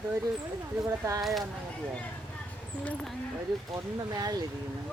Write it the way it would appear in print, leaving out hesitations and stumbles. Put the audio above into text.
ഇതൊരു ഇത്തിരി കൂടെ താഴെ വന്നാൽ മതിയായിരുന്നു. ഒരു ഒന്ന് മേളിലിരിക്കുന്നു.